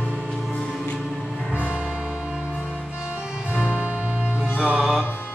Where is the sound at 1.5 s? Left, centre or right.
Right.